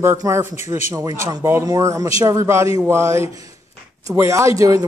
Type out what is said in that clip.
Birkmeier from Traditional Wing Chun Baltimore. I'm going to show everybody why the way I do it and the